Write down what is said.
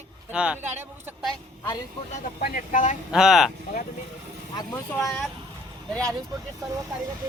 तर तुम्ही गाड्या बघू शकताय, आर्यन स्पोर्टला धप्पा नेटकाला आहे. बघा तुम्ही, आगमन सोहळा आहे आज. तरी आर्यन स्पोर्टचे सर्व कार्यकर्ते.